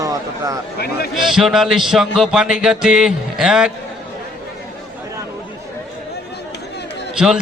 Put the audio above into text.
সোনালী সংঘ পানিগাতি 1। চল।